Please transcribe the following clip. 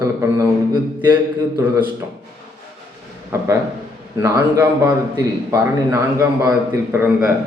பிறந்தவங்களுக்கு தேக்கு துரதிருஷ்டம். அப்போ நான்காம் பாதத்தில், பரணி நான்காம் பாதத்தில் பிறந்த